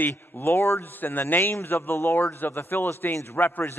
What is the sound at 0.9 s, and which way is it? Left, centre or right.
A man's voice, left.